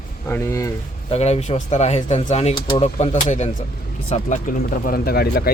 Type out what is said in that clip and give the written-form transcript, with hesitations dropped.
आणि तगडा विश्वास तर आहेच त्यांचा आणि प्रोडक्ट पण तसं आहे त्यांचं की 7 लाख किलोमीटरपर्यंत गाडीला काही.